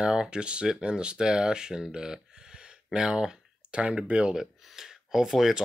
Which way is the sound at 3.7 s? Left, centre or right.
Right.